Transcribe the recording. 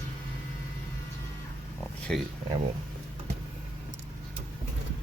โอเคนะครับผม